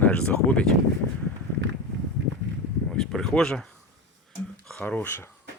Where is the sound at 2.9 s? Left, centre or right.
Centre.